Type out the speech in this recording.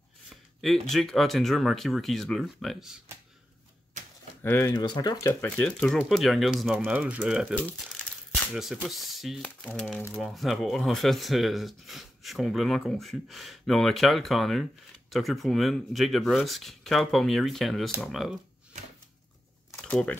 Et Jake Oettinger, Marquee Rookies bleu. Nice. Il nous reste encore 4 paquets. Toujours pas de Young Guns normal, je le rappelle. Je sais pas si on va en avoir. En fait, je suis complètement confus. Mais on a Kyle Connor, Tucker Poolman, Jake DeBrusk, Kyle Palmieri, Canvas normal. 3 paquets.